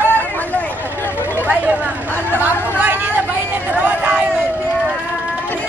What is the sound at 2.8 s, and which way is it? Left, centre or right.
Vehicle, right.